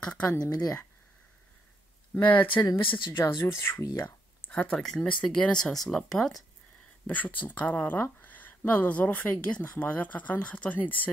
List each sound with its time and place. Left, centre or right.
0.4 s speech: left
2.1 s speech: left
2.8 s speech: left
3.1 s speech: left
4.5 s speech: centre
4.7 s speech: centre
7.1 s speech: centre